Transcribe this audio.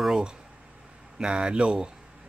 Pro na low.